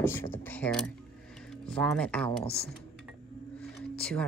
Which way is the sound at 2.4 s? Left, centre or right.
Centre.